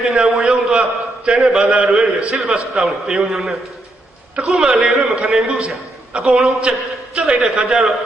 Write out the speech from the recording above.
ပညာဝင်ရုံးသွားကျန်တဲ့ဘာသာတွေ syllabus တောင်းတယ်တယုံညုံနဲ့တခုမှလေလွတ်မခံနိုင်ဘူးဆရာ။အကုန်လုံးကြက်ကြက်လိုက်တဲ့ခါကျတော့။